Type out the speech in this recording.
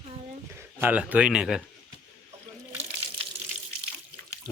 હાલ ધોઈને કર.